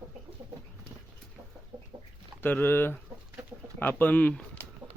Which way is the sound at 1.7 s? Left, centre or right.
Right.